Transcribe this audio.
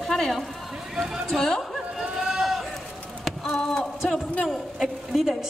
하래요. 저요? 제가 분명 리드.